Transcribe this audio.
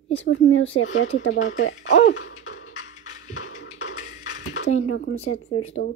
Det är svårt för mig att se för jag tittar bara på er. Åh! Jag tänkte de kommer säga ett fult ord.